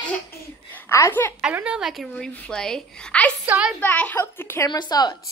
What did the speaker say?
I don't know if I can replay. I saw it, but I hope the camera saw it.